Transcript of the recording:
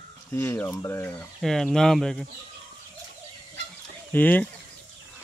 Sí, hombre. No, hombre. Sí.